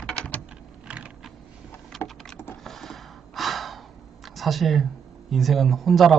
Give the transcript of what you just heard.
사실 인생은 혼자라.